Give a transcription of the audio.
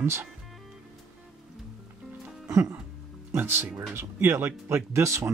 Let's see, where is one? Yeah, like this one.